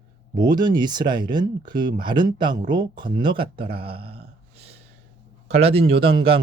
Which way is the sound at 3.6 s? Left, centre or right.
Right.